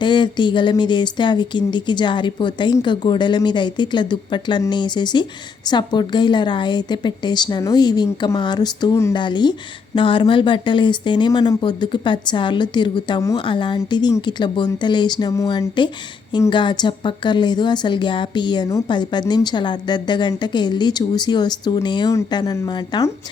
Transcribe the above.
తీగల మీద వేస్తే అవి కిందికి జారిపోతాయి. ఇంకా గోడల మీద అయితే ఇట్లా దుప్పట్లు అన్నీ వేసేసి సపోర్ట్గా ఇలా రాయి అయితే పెట్టేసినాను. ఇవి ఇంకా మారుస్తూ ఉండాలి. నార్మల్ బట్టలు వేస్తేనే మనం పొద్దుకి 10 సార్లు తిరుగుతాము. అలాంటిది ఇంక ఇట్లా బొంతలు వేసినాము అంటే ఇంకా చెప్పక్కర్లేదు, అసలు గ్యాప్ ఇయ్యను. 10-10 నిమిషాలు అర్ధ అర్ధ గంటకి వెళ్ళి చూసి వస్తూనే ఉంటానన్నమాట.